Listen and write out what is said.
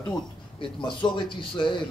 את מסורת ישראל.